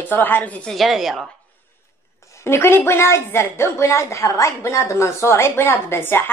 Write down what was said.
Yettruḥ ara, ur t-yettaǧǧa ara ad iruḥ. Nekkni wwin-aɣ-id Zerdum, wwin-aɣ-id Ḥerrag, wwin-aɣ-d Menṣuri, wwin-aɣ-d Ben Saḥa.